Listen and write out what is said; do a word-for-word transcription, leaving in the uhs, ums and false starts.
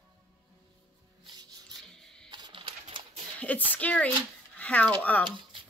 It's scary how um,